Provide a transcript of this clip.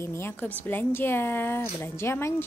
Ini aku habis belanja, belanja manja.